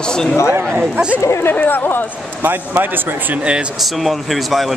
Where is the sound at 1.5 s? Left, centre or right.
Left.